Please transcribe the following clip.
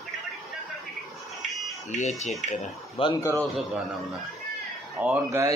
ये चेक करें, बंद करो तो गाना वाना। और गाइस।